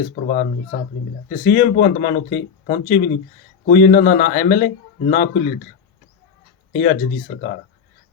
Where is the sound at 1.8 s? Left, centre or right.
Centre.